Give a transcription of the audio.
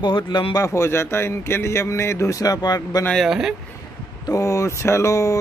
बहुत लंबा हो जाता, इनके लिए हमने दूसरा पार्ट बनाया है। तो चलो।